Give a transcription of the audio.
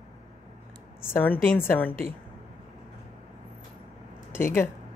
1770, ठीक है।